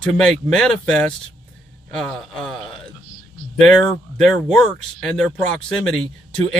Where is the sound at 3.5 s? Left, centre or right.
Centre.